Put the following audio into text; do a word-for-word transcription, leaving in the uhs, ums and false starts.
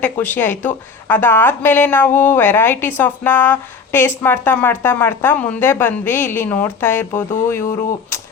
ಖುಷಿ ಆಯಿತು. ಅದಾದಮೇಲೆ ನಾವು ವೆರೈಟೀಸ್ ಆಫ್ನ ಟೇಸ್ಟ್ ಮಾಡ್ತಾ ಮಾಡ್ತಾ ಮಾಡ್ತಾ ಮುಂದೆ ಬಂದ್ವಿ. ಇಲ್ಲಿ ನೋಡ್ತಾ ಇರ್ಬೋದು ಇವರು.